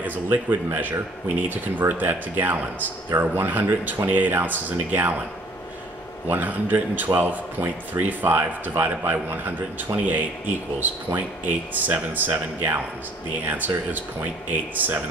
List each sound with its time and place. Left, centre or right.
0.0 s speech: right
6.2 s speech: right